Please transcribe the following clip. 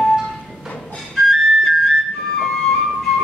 (no speech)